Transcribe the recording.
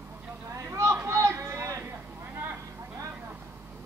Give it up, White!